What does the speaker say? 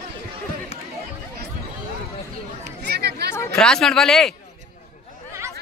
Cross ಮಾಡ್ಬಾಲಿ.